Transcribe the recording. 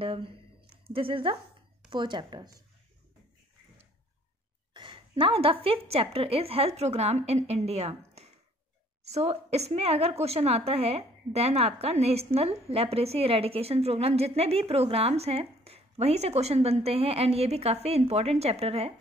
This is the 4 chapters. Now the fifth chapter is health programme in India. So इसमें अगर question आता है then आपका national leprosy eradication programme, जितने भी प्रोग्राम्स हैं वहीं से क्वेश्चन बनते हैं एंड ये भी काफ़ी इंपॉर्टेंट चैप्टर है।